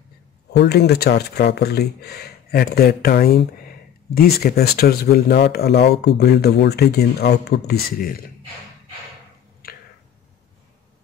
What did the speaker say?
Holding the charge properly, at that time these capacitors will not allow to build the voltage in output DC rail.